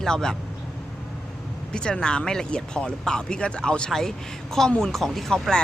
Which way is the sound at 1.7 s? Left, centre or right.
Centre.